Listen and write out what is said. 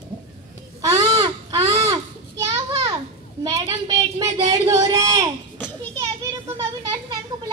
आ आ। क्या हुआ? मैडम, पेट में दर्द हो रहा है। ठीक है, अभी रुको, मैं अभी नर्स मैम को बुला।